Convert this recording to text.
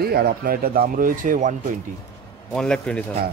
আর আপনার এটা দাম রয়েছে 120। 1,20,000। হ্যাঁ।